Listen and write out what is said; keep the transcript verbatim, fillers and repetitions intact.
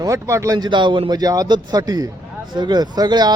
मठ पाटलांची दावण म्हणजे आदतसाठी सगळं सगळे.